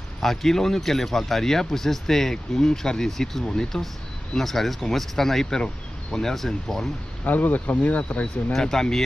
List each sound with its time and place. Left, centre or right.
0.2 s speech: centre
7.2 s speech: left
8.5 s speech: centre